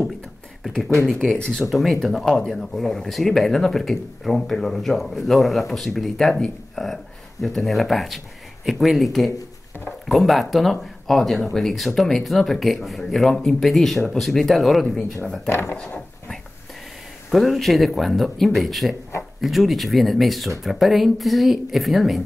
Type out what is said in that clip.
Subito, perché quelli che si sottomettono odiano coloro che si ribellano perché rompe il loro gioco, loro la possibilità di ottenere la pace, e quelli che combattono odiano quelli che sottomettono perché impedisce la possibilità loro di vincere la battaglia. Ecco. Cosa succede quando invece il giudice viene messo tra parentesi e finalmente